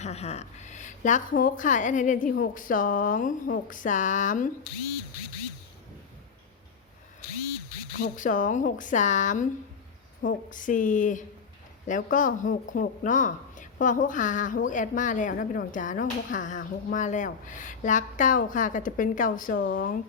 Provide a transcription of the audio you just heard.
55 หลัก6ค่ะแอดให้เน้นที่62 63 62 63 64 แล้วก็ 66 เนาะเพราะว่า6556แอดมาแล้วนะพี่น้องจ๋าเนาะ6556มาแล้วหลัก9ค่ะก็จะเป็น92